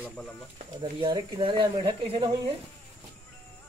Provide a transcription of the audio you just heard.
लंबा लंबा। और दरिया के किनारे यहाँ मेढक कैसे ना हुई है?